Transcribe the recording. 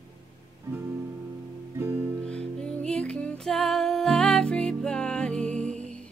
And you can tell everybody.